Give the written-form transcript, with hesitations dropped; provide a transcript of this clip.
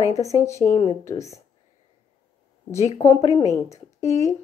40 centímetros de comprimento. E